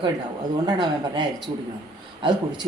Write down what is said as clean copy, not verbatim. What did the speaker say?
ഉണ്ടാവും. അതുകൊണ്ടാണ് അവൻ പറഞ്ഞത് അരിച്ചു കുടിക്കണം. അത് കുടിച്ച്.